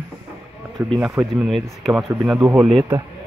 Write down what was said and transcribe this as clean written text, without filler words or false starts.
A turbina foi diminuída, essa aqui é uma turbina do roleta.